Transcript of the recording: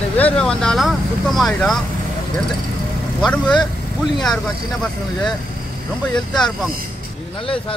வேர்வை வந்தாலும் சுத்தமாகிடும். எந்த உடம்பு கூலிங்காக இருக்கும். சின்ன பசங்களுக்கு ரொம்ப ஹெல்த்தாக இருப்பாங்க. இது நல்லது சார்.